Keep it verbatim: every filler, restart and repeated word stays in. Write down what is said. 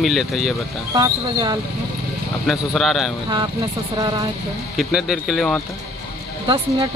मिले थे ये बताएं। पाँच बजे आए थे। अपने ससुराल आए हुए थे? हाँ, अपने ससुराल आए थे। कितने देर के लिए वहाँ थे? दस मिनट।